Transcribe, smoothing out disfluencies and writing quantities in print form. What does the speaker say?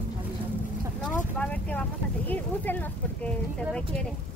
No, va a ver que vamos a seguir. Úsenlos porque se requiere.